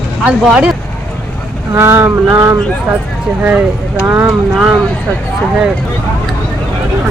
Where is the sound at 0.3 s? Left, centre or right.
Centre.